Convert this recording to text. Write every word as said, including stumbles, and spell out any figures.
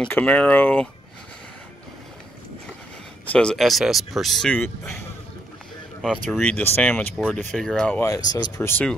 Camaro. It says S S Pursuit. I'll have to read the sandwich board to figure out why it says Pursuit.